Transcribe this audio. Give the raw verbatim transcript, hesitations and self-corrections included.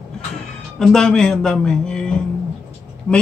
Ang dami, ang dami. And